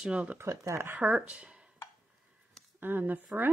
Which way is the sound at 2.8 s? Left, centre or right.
Right.